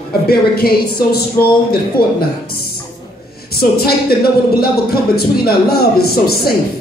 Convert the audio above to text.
A barricade so strong that Fort Knox. So tight that no one will ever come between our love and so safe.